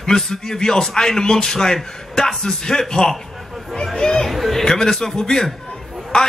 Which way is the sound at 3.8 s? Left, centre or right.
Centre.